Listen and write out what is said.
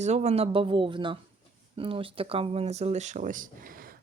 Бавовна. Ну, ось така в мене залишилась.